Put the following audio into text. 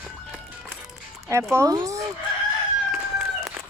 Apples?